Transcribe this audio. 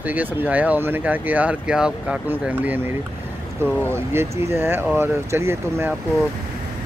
तरीके से समझाया और मैंने कहा कि यार क्या कार्टून फैमिली है मेरी, तो ये चीज़ है। और चलिए तो मैं आपको।